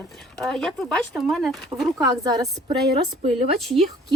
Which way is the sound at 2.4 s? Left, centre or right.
Centre.